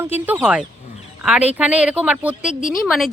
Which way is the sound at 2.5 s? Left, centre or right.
Left.